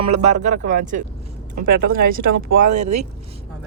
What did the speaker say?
നമ്മൾ ബർഗറൊക്കെ വാങ്ങിച്ച് പെട്ടെന്ന് കഴിച്ചിട്ട് അങ്ങ് പോവാതെ കരുതി.